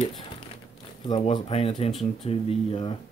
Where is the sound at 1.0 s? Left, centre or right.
Left.